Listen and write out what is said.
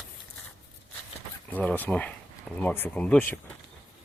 Зараз ми з Максиком дощик.